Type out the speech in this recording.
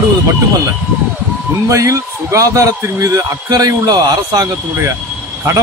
மட்டுமல்ல, உண்மையில் சுகாதாரத்தின் மீது அக்கறை உள்ள அரசாங்கத்தினுடைய கடமை.